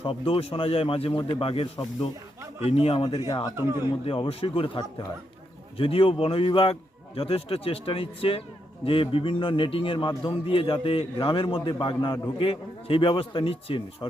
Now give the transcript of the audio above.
শব্দও শোনা যায় মাঝে মধ্যে, বাঘের শব্দ। এ নিয়ে আমাদেরকে আতঙ্কের মধ্যে অবশ্যই করে থাকতে হয়। যদিও বন বিভাগ যথেষ্ট চেষ্টা নিচ্ছে যে বিভিন্ন নেটিংয়ের মাধ্যম দিয়ে যাতে গ্রামের মধ্যে বাঘ না ঢোকে, সেই ব্যবস্থা নিচ্ছেন।